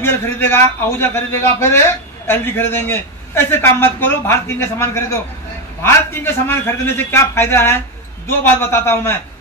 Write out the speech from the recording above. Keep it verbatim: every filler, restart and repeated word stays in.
खरीदेगा, आहूजा खरीदेगा, फिर एलजी खरीदेंगे। ऐसे काम मत करो, भारत किंग के सामान खरीदो। भारत किंग के सामान खरीदने से क्या फायदा है, दो बात बताता हूं मैं।